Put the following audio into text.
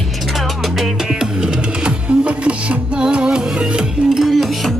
Aşkım benim. Bakışına, gülüşüne.